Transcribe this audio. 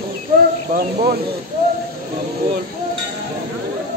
Bambol. Bambol.